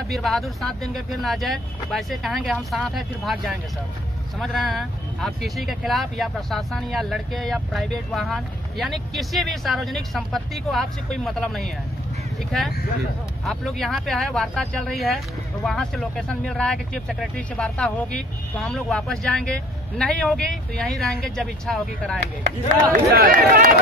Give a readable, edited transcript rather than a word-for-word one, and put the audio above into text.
वीर बहादुर साथ देंगे, फिर ना जाए वैसे कहेंगे हम साथ हैं, फिर भाग जाएंगे सब। समझ रहे हैं आप? किसी के खिलाफ या प्रशासन या लड़के या प्राइवेट वाहन यानी किसी भी सार्वजनिक संपत्ति को आपसे कोई मतलब नहीं है, ठीक है? आप लोग यहाँ पे है, वार्ता चल रही है तो वहाँ से लोकेशन मिल रहा है कि चीफ सेक्रेटरी से वार्ता होगी तो हम लोग वापस जाएंगे, नहीं होगी तो यहीं रहेंगे, जब इच्छा होगी कराएंगे।